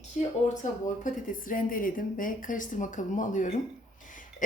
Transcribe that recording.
2 orta boy patates rendeledim ve karıştırma kabıma alıyorum.